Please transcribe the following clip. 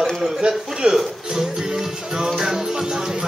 둘, 셋, 포즈.